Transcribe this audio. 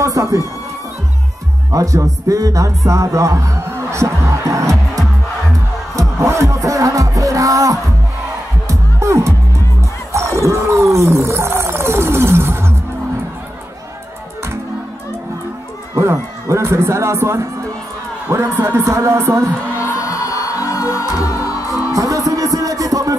Stop it. I just pain and sorrow. Shut up. Oh, you feel not feel. Hold on. What them say? This is the last one. What them say? This is the last one. I just see me select it up.